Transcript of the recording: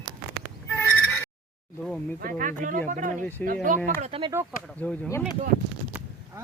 જો મિત્રો, વિડીયો બનાવે છે અને તમે ડોક પકડો. જોજો. એમને ડોક.